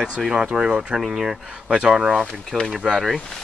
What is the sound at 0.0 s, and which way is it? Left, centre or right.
Speech, centre.